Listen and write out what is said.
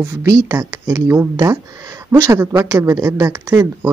في بيتك. اليوم ده مش هتتمكن من انك تنقل.